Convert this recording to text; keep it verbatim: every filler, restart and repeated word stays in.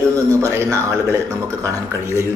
എന്ന് പറയുന്ന ആളുകളെ നമുക്ക് കാണാൻ കഴിയുകയും.